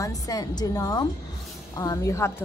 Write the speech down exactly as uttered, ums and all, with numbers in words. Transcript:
One cent denom. Um, you have to